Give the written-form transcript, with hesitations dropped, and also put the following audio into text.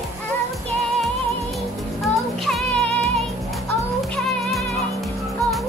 Okay.